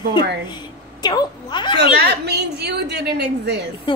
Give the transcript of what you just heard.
Born. Don't lie. So that means you didn't exist.